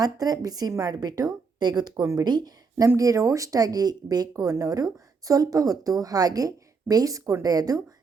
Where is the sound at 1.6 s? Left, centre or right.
Right.